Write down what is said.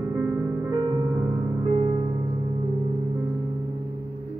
(no speech)